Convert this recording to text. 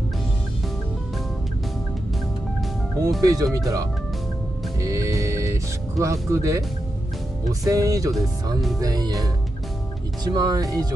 ホームページを見たら、宿泊で5000円以上で3000円、1万円以上。